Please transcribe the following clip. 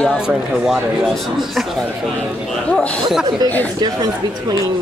Offering her water while she's trying to figure it out. What's the biggest difference between